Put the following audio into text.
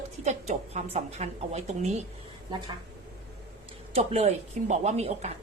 ที่จะจบความสัมพันธ์เอาไว้ตรงนี้นะคะ จบเลยคิมบอกว่ามีโอกาส